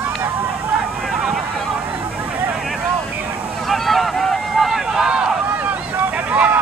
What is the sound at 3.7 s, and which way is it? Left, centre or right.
Honk, centre.